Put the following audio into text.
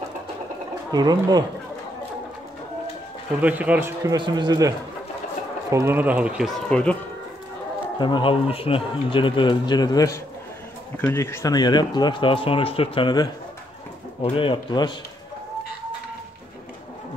Durum bu. Buradaki karışık kümesimizde de kolluğuna da halı kestik koyduk. Hemen halının üstüne incelediler. İlk önce 2-3 tane yere yaptılar. Daha sonra 3-4 tane de oraya yaptılar.